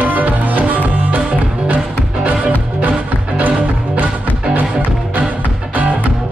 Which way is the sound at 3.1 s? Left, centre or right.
Right.